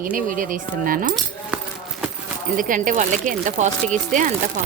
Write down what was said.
నేనే వీడియో తీస్తున్నాను, ఎందుకంటే వాళ్ళకి ఎంత ఫాస్ట్గా ఇస్తే అంత.